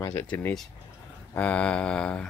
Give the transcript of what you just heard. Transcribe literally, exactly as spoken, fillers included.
Masuk jenis uh,